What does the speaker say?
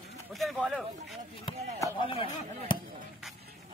వచ్చాయి బాలు.